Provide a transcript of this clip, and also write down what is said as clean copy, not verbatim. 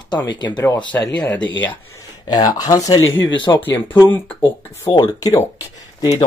Vilken bra säljare det är. Han säljer huvudsakligen punk och folkrock. Det är de.